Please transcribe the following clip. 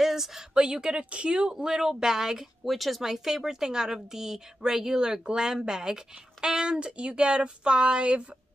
But you get a cute little bag, which is my favorite thing out of the regular glam bag, and you get a 5